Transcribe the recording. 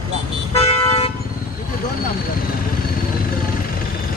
किती दोन नंबर.